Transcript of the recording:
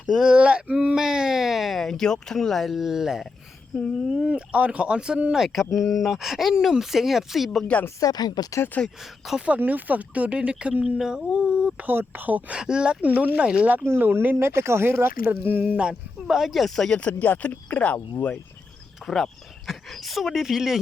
และแม่ยกทั้งหลายแหละ อ้อนขออ้อนสักหน่อยครับเนาะ ไอ้หนุ่มเสียงแหบสี่บักอย่างแซ่บแห่งประเทศไทย ขอฝากเนื้อฝากตัวด้วยนะครับเนาะ โอ้ โพดโพ รักหนูหน่อย รักหนูนิดนะ แต่ขอให้รักนานๆ บ้าอย่างสายัณห์ สัญญาท่านกล่าวไว้ ครับ สวัสดีผีเลีย